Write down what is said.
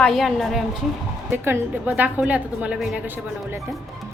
आई आणणार आहे आमची. ते दाखवले आता तुम्हाला वेण्या कशा बनवल्या त्या.